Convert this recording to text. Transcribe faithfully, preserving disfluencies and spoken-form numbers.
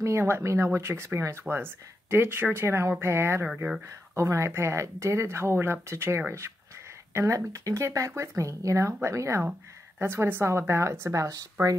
Me and let me know what your experience was. Did your ten hour pad or your overnight pad, did it hold up to cherish? And let me and get back with me, you know, let me know. That's what it's all about. It's about spreading.